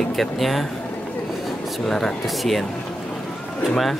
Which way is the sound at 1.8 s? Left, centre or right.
Centre.